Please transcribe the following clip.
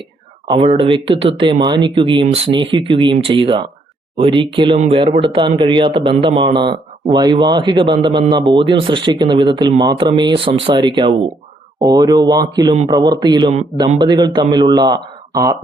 അവളുടെ വ്യക്തിത്വത്തെ മാനിക്കുകയും സ്നേഹിക്കുകയും ചെയ്യുക. ഒരിക്കലും വേർപെടുത്താൻ കഴിയാത്ത ബന്ധമാണ് വൈവാഹിക ബന്ധമെന്ന ബോധ്യം സൃഷ്ടിക്കുന്ന വിധത്തിൽ മാത്രമേ സംസാരിക്കാവൂ. ഓരോ വാക്കിലും പ്രവൃത്തിയിലും ദമ്പതികൾ തമ്മിലുള്ള.